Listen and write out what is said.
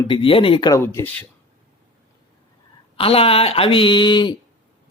అని ఇక్కడ ఉద్దేశం. అలా అవి.